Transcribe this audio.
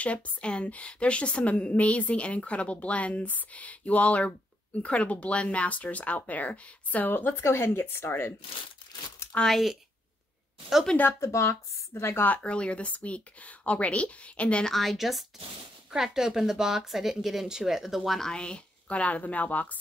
And there's just some amazing and incredible blends. You all are incredible blend masters out there. So let's go ahead and get started. I opened up the box that I got earlier this week already, and then I just cracked open the box. I didn't get into it, the one I got out of the mailbox.